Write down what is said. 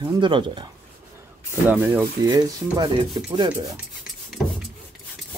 흔들어줘요. 그 다음에 여기에 신발이 이렇게 뿌려줘요.